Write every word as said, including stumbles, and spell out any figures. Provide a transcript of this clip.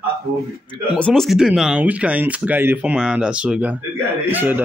So mosque dey now. Which kind guy dey for my hand? I swear, guy. I swear.